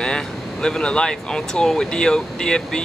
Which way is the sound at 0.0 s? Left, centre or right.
Centre.